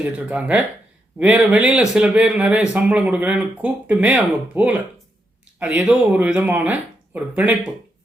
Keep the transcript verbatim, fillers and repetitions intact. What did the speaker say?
செஞ்சிட்ருக்காங்க. வேறு வெளியில் சில பேர் நிறைய சம்பளம் கொடுக்குறேன்னு கூப்பிட்டுமே அவங்க போகல. அது ஏதோ ஒரு விதமான ஒரு பிணைப்பு.